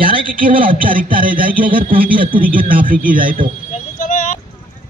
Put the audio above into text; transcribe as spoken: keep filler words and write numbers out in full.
यानी कि केवल औपचारिकता रह जाएगी अगर कोई भी अतिरिक्त गेंद ना फेंकी जाए तो।